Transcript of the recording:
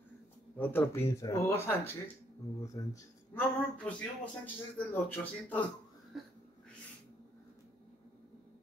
Otra pinza. Hugo Sánchez. Hugo Sánchez. No, pues sí, Hugo Sánchez es del 800.